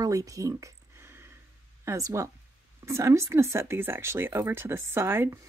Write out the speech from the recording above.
Pink as well. So I'm just going to set these actually over to the side.